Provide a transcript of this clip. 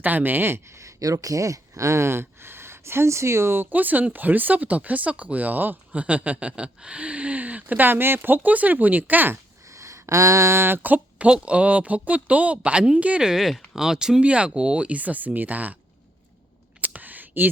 그 다음에 이렇게 산수유 꽃은 벌써부터 폈었고요. 그 다음에 벚꽃을 보니까 벚꽃도 만개를 준비하고 있었습니다. 이